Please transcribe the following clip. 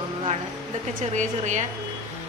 പോകുന്നതാണ്. ഇതൊക്കെ ചെറിയ ചെറിയ.